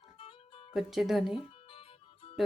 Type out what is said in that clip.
कच्चे धने.